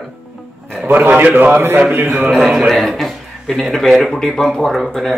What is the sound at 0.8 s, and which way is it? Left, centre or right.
Speech, right.